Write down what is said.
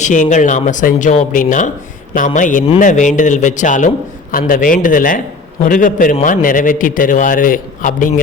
விஷயங்கள் நாம் செஞ்சோம் அப்படின்னா நாம் என்ன வேண்டுதல் வச்சாலும் அந்த வேண்டுதலை முருகப்பெருமான் நிறைவேற்றி தருவார் அப்படிங்கிற.